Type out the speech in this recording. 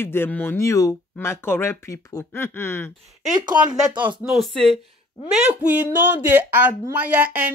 Dem money o, my correct people. E come let us know say make we no dey admire.